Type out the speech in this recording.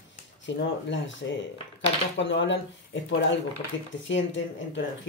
Si no, las cartas cuando hablan es por algo, porque te sienten en tu energía.